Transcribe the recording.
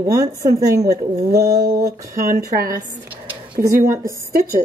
Want something with low contrast because we want the stitches.